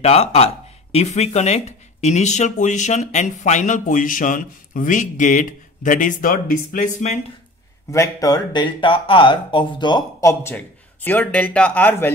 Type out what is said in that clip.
R. If we connect initial position and final position, we get that is the displacement vector delta R of the object. Here delta R value.